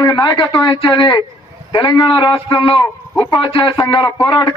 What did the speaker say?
నాయకత్వం ఇచ్చేది తెలంగాణ రాష్ట్రంలో ఉపాధ్యాయ సంఘాల పోరాట.